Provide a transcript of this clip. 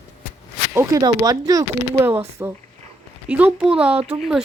오케이, 나 완전 공부해왔어. 이것보다 좀 더.